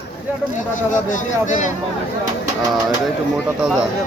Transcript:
এটা একটু মোটা তাজা।